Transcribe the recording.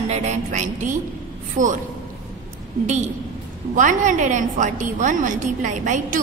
124. D. 141 multiply by 2.